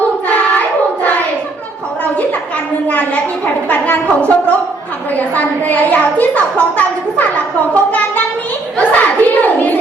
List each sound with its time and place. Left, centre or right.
2.8 s a woman's voice: left
8.8 s hands: left